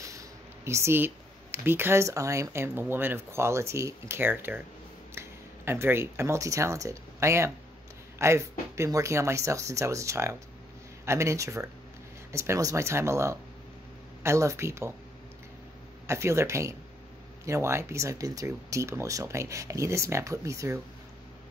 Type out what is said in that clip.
You see, because I am a woman of quality and character, I'm multi-talented. I am. I've been working on myself since I was a child. I'm an introvert. I spend most of my time alone. I love people. I feel their pain. You know why? Because I've been through deep emotional pain. And this man put me through.